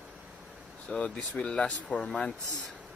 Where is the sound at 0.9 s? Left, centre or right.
Centre.